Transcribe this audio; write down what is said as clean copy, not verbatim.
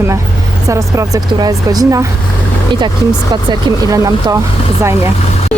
Zaraz sprawdzę, która jest godzina i takim spacerkiem ile nam to zajmie.